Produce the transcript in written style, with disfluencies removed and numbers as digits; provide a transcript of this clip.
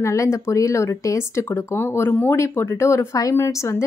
நல்லா இந்த பொரியலில் ஒரு டேஸ்ட்டு கொடுக்கும். ஒரு மூடி போட்டுட்டு ஒரு 5 மினிட்ஸ் வந்து